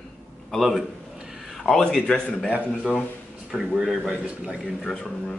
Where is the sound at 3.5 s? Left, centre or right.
Centre.